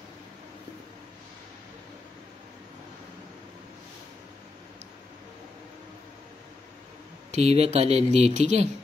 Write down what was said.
टीवे काले ठीक है।